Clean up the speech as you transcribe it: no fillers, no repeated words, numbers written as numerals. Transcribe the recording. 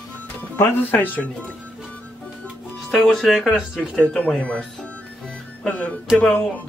まず最初に下ごしらえからしていきたいと思います。まず手羽を